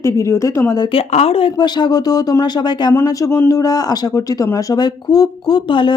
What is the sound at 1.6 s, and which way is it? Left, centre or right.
Speech, left.